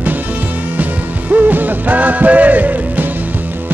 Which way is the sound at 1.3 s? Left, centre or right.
Right.